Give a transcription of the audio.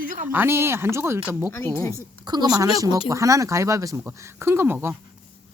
아니, 한 조각 일단 먹고 큰 거만 하나씩 먹고 하나는 가위바위보해서 먹고 큰 거 먹어.